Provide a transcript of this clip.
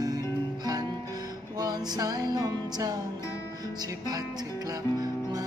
นพัน วอนสายลมเจ้านั้นช่วยพัดเธอกลับมา